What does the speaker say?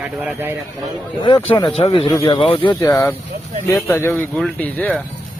126 રૂપિયા ભાવ થયો છે. આ બેતા જેવી ગુલટી છે.